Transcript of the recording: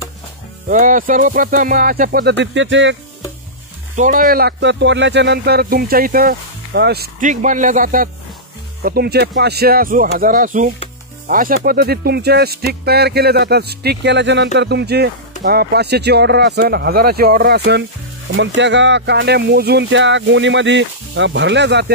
सर्वप्रथम अशा पद्धतीत त्याचे तोडावे लागतं. तोडल्याच्या नंतर तुमच्या इथं स्टिक बांधल्या जातात. तर तुमचे 500 असो, 1000 असो, अशा पद्धतीत तुमचे स्टिक तयार केले जातात. स्टिक केल्याच्या नंतर तुमची 500ची ऑर्डर असन, 1000ची ऑर्डर असन, मग त्या कांड्या मोजून त्या गोणीमध्ये भरल्या जाते.